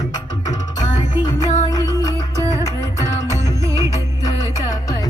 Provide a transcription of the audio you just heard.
അതിനായി ഏറ്റ വ്രതമൊന്നെടുത്ത്.